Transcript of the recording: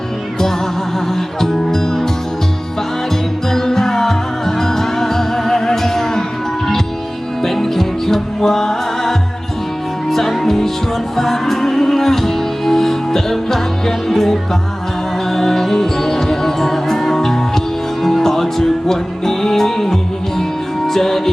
กว่า ฟ้าดินมาลาย เป็นแค่คำหวาน จะไม่ชวนฝัน เติมรักกันเรื่อยไป ต่อจากวันนี้ จะ